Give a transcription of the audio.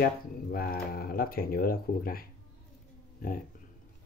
Và lắp thẻ nhớ là khu vực này. Đấy.